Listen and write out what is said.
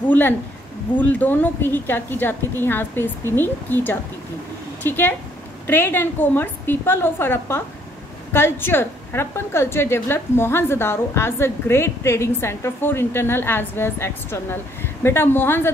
Woollen, वूल दोनों की ही क्या की जाती थी, यहाँ पे स्पिनिंग की जाती थी। ठीक है। Trade and commerce, people of Harappa culture, Harappan culture developed Mohenjodaro as a great trading centre for internal as well as external. बेटा।